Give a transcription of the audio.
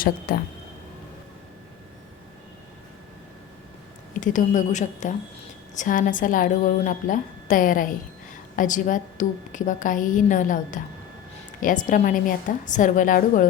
शकता. इथे तुम्ही बघू शकता, छान असा लाडू वळून आपला तयार आहे, अजिबात तूप किंवा काहीही न लावता. याचप्रमाणे मी आता सर्व लाडू वळून.